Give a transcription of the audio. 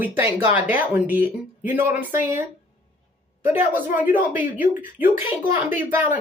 We thank God that one didn't. You know what I'm saying? But that was wrong. You can't go out and be violent.